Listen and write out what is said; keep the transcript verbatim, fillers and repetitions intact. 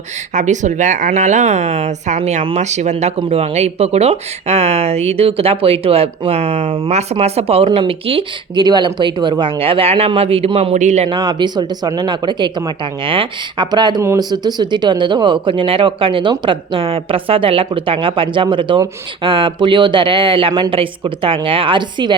அப்படி சொல்வேன். ஆனாலும் சாமி அம்மா சிவன் தான் கும்பிடுவாங்க. இப்போ கூட இதுக்கு தான் போயிட்டு மாதம் மாதம் பௌர்ணமிக்கு கிரிவலம் போயிட்டு வருவாங்க. வேணாம்மா விடுமா முடியலன்னா அப்படின்னு சொல்லிட்டு சொன்னேன்னா கூட கேட்க மாட்டாங்க. அப்புறம் அது மூணு சுற்று சுற்றிட்டு வந்ததும் கொஞ்சம் நேரம் உட்காந்ததும் ப்ர பிரசாதம் எல்லாம் கொடுத்தாங்க. பஞ்சாமிர்தம், புளியோதரை, லெமன் ரைஸ் கொடுத்தாங்க. அரிசி.